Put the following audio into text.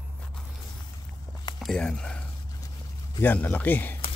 Ayan. Yan, lalaki.